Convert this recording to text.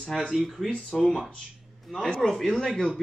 Has increased so much. The number of illegal